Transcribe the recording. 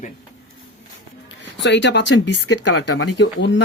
So এইটা পাচ্ছেন biscuit কালারটা, মানে কি ওন্না।